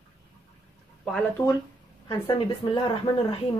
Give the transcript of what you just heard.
وعلى طول هنسمي بسم الله الرحمن الرحيم.